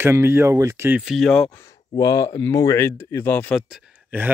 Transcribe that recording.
الكمية والكيفية وموعد إضافة.